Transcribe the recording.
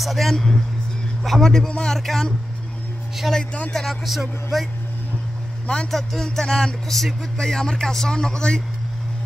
Sadeen waxba dhib uma arkaan. Shalay doontanaan ku soo gudbay, maanta doontanaan kusii gudbayaa markaan soo noqday.